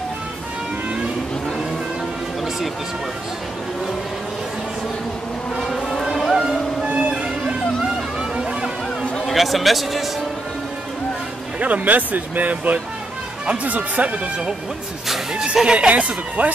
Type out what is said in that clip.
Let me see if this works. You got some messages? I got a message, man, but I'm just upset with those Jehovah's Witnesses, man. They just can't answer the question.